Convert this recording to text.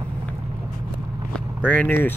Brand new.